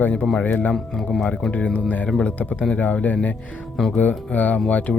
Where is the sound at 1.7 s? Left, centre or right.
Left.